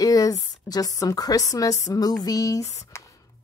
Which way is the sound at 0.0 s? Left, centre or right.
Left.